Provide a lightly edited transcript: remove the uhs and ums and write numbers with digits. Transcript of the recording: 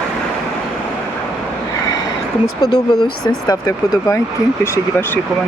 Кому сподобалося, ставте вподобайки, пишіть ваші коментарі.